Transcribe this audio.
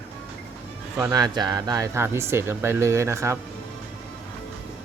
ก็น่าจะได้ท่าพิเศษกันไปเลยนะครับ